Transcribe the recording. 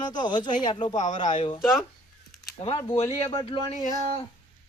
તો હવે જો અહીં આટલો પાવર આવ્યો. ચમ? તમારે બોલી એ બદલવાની હે.